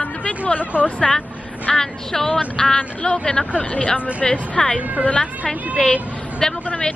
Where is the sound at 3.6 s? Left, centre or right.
Left.